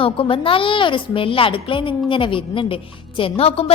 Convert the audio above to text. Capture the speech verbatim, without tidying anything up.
നോക്കുമ്പോൾ നല്ലൊരു സ്മെല്ല് അടുക്കളയിൽ നിന്ന് ഇങ്ങനെ വരുന്നുണ്ട്. ചെന്ന് നോക്കുമ്പോൾ.